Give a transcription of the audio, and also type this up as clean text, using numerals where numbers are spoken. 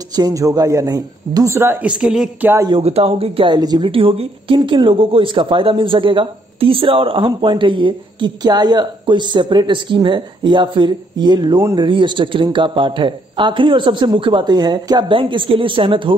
Change होगा या नहीं। दूसरा, इसके लिए क्या योग्यता होगी, क्या एलिजिबिलिटी होगी, किन किन लोगों को इसका फायदा मिल सकेगा। तीसरा और अहम पॉइंट है ये कि क्या यह कोई सेपरेट स्कीम है या फिर ये लोन रीस्ट्रक्चरिंग का पार्ट है। आखिरी और सबसे मुख्य बात यह है, क्या बैंक इसके लिए सहमत हो।